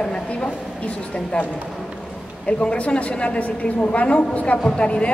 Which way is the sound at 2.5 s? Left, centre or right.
Left.